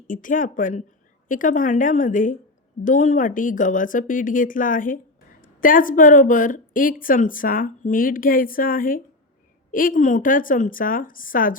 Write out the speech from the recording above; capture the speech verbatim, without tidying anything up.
इथे आपण एका भांड्यामध्ये दोन वाटी गव्हाचं पीठ घेतलं आहे. त्याचबरोबर एक चमचा मीठ घ्यायचं आहे, एक मोठा चमचा साजूक.